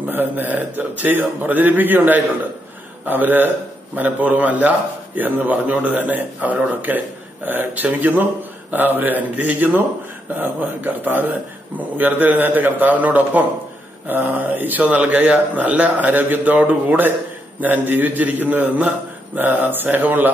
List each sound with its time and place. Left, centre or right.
0.1 s a man's voice: right